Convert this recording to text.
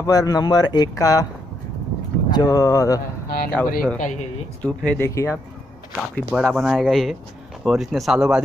पर नंबर 1 का जो क्या हाँ, नंबर 1 का ही है ये। स्तूप है, देखिए आप, काफ़ी बड़ा बनाया गया है और इतने सालों बाद।